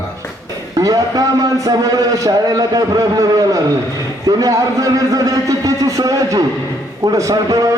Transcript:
एका माणसामुळे शाळेला काही प्रॉब्लेम येणार नाही. त्यांनी अर्ज बिर्ज द्यायची त्याची सोयाची कुठं सांगतो.